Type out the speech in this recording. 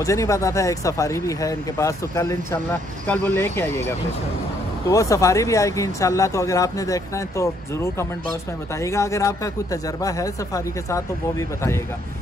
मुझे नहीं पता था एक सफारी भी है इनके पास, तो कल इंशाल्लाह कल वो लेके आइएगा फिर, तो वो सफारी भी आएगी इंशाल्लाह। तो अगर आपने देखना है तो ज़रूर कमेंट बॉक्स में बताइएगा। अगर आपका कोई तजर्बा है सफारी के साथ तो वो भी बताइएगा।